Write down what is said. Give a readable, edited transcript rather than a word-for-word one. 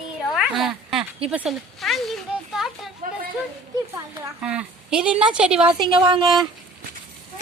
ஆ ஆ இப்போ சொல்லு. வாங்க, இந்த தோட்டத்தை சுத்தி பார்க்கலாம். ஆ, இது என்ன செடி? வாசிங்க வாங்க.